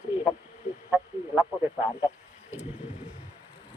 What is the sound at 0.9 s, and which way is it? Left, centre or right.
Speech, centre.